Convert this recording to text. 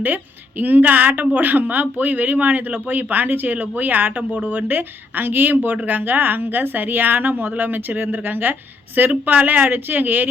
இங்கே ஆட்டம் போடாமல் போய் வெளி மாநிலத்தில் போய் பாண்டிச்சேரியில் போய் ஆட்டம் போடுவோன்ட்டு அங்கேயும் போட்டிருக்காங்க. அங்கே சரியான முதலமைச்சர் இருந்திருக்காங்க. செருப்பாலே அடித்து எங்கள் ஏரியா.